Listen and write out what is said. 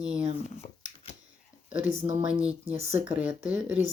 Різноманітні секрети.